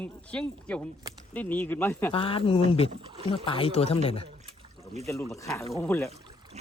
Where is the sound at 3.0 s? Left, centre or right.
Centre.